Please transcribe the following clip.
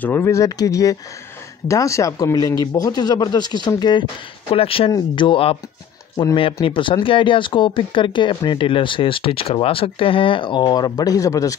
ज़रूर विज़िट कीजिए, जहाँ से आपको मिलेंगी बहुत ही ज़बरदस्त किस्म के कलेक्शन, जो आप उनमें अपनी पसंद के आइडियाज़ को पिक करके अपने टेलर से स्टिच करवा सकते हैं और बड़े ही ज़बरदस्त।